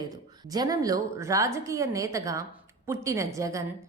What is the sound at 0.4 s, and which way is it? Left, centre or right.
A woman's voice, centre.